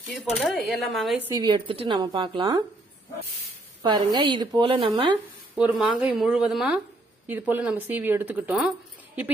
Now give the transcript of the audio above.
இது போல எல்லா மாங்காயும் சீவி எடுத்துட்டு நம்ம பார்க்கலாம். பாருங்க, இது போல நம்ம ஒரு மாங்காய் முழுவதுமா இது போல நம்ம சீவி எடுத்துக்கிட்டோம். இப்ப